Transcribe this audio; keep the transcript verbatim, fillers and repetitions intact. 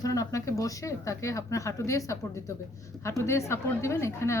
ধরুন আপনাকে বসে তাকে আপনার হাঁটু দিয়ে সাপোর্ট দিতে হবে, হাঁটু দিয়ে সাপোর্ট দিবেন এখানে।